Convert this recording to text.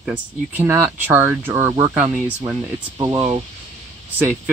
This. You cannot charge or work on these when it's below, say,